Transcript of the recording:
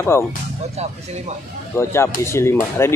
Apa Om? Gocap isi 5. Gocap isi 5. Ready.